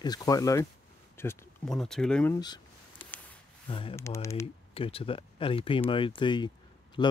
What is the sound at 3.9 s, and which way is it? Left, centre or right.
Speech, centre.